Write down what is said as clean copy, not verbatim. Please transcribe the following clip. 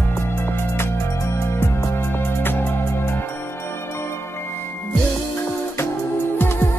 どんな。